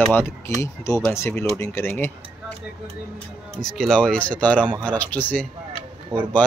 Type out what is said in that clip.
अहमदाबाद की 2 भैंसें भी लोडिंग करेंगे। इसके अलावा ये सतारा महाराष्ट्र से और